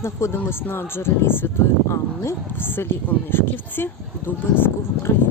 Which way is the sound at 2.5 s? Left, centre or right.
Left.